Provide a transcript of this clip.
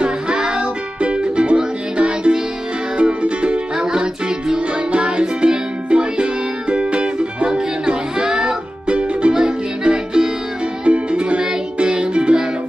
Help? What can I do? I want to do a nice thing for you. How can I help? What can I do to make things better?